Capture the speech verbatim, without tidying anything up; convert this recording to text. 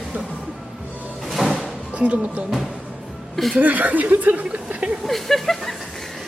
궁전 갔다 왔네? 인터넷 많이 한 사람 같아요.